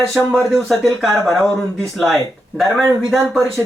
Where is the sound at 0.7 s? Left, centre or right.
Centre.